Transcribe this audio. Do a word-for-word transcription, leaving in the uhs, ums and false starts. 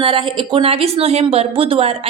आहे एकोणावीस नोव्हेंबर, बुधवार.